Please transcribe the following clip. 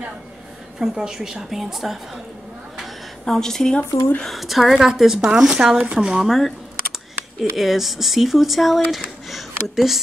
From grocery shopping and stuff. Now I'm just heating up food. Tara got this bomb salad from Walmart. It is seafood salad with this.